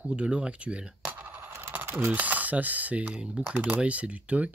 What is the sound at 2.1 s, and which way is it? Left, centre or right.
Speech, right.